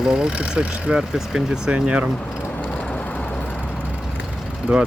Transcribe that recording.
Ловол 504 з кондиціонером.